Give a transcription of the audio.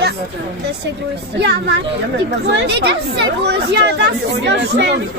Das ist der größte. Ja, aber die größte. Nee, das ist der größte. Ja, das ist das Chef.